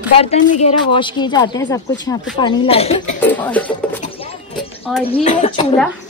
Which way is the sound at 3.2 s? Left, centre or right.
Centre.